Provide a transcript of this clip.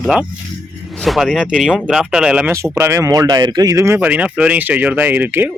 தான். ஸோ பார்த்தீங்கன்னா தெரியும், கிராஃப்டால் எல்லாமே சூப்பராகவே மோல்ட் ஆயிருக்கு. இதுவுமே பார்த்தீங்கன்னா ஃப்ளோரிங் ஸ்டேஜோடு தான் இருக்குது.